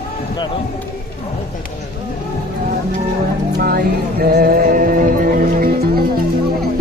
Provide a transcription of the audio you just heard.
Nuen maite.